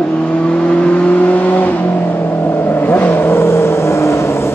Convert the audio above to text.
(no speech)